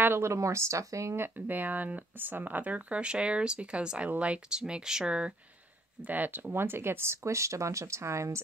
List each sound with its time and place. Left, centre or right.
0.2 s speech: right
1.3 s speech: right; by 5.3 s centre
6.0 s speech: right
6.5 s speech: right